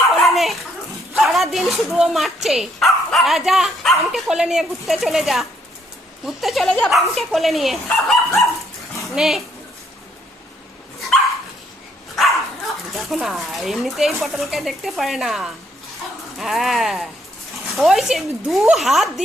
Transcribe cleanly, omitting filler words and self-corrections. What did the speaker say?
কোলে নে, সারাদিন শুধু ও মারছে। হ্যাঁ যা, পমকে কোলে নিয়ে ঘুরতে চলে যা, ঘুরতে চলে যা পমকে কোলে নিয়ে নে। দেখো না, এমনিতেই পটলকে দেখতে পারে না। হ্যাঁ, ওই সে দু হাত।